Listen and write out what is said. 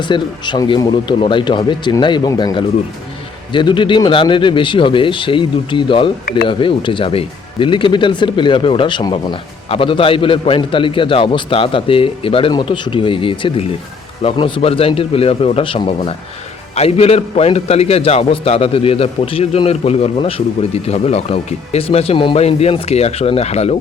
এর সঙ্গে মূলত লড়াইটা হবে চেন্নাই এবং বেঙ্গালুরুর। যে দুটি টিম রান রেটে বেশি হবে সেই দুটি দল প্লে অফে উঠে যাবে। দিল্লি ক্যাপিটালসের প্লে অফে ওঠার সম্ভাবনা। আপাতত আইপিএলের পয়েন্ট তালিকা যা অবস্থা, তাতে এবারের মতো ছুটি হয়ে গিয়েছে দিল্লির। লখনৌ সুপার জায়ান্টের প্লে অফে ওঠার সম্ভাবনা। আইপিএলের পয়েন্ট তালিকায় যা অবস্থা, তাতে 2025-এর জন্য এর পরিকল্পনা শুরু করে দিতে হবে লখনৌকে। শেষ ম্যাচে মুম্বাই ইন্ডিয়ান্সকে 100 রানে হারালেও।